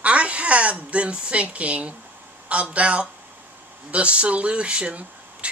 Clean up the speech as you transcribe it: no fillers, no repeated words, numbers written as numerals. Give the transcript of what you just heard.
I have been thinking about the solution.